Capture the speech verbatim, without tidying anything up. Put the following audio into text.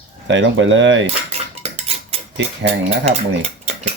ใส่ลงไปเลย พริกแห้งนะครับมื้อนี้พริก